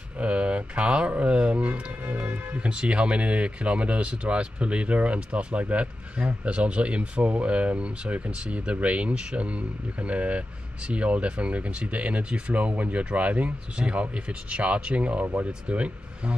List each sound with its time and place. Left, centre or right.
0.2 s mantra: right
1.2 s a sound: right
2.0 s music: right
2.7 s speech: right
13.7 s speech: right